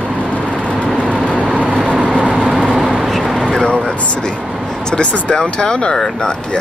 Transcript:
Look at all that city. So this is downtown or not yet?